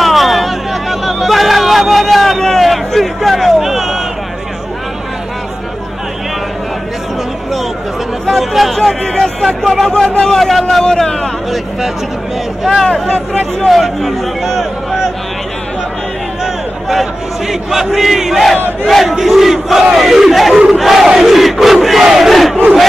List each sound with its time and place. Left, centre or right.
0.0 s a sound: centre
8.3 s speech: centre
9.0 s a man's voice: centre
10.0 s a man's voice: left
10.3 s a man's voice: centre
12.8 s a man's voice: centre
13.7 s battle cry: centre
16.9 s battle cry: centre
19.0 s crowd: centre
20.0 s battle cry: centre
22.0 s crowd: centre